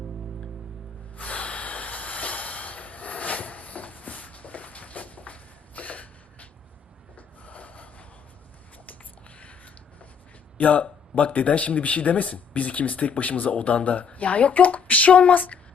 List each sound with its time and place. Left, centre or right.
1.1 s snort: left
9.4 s a sound: left
10.6 s speech: left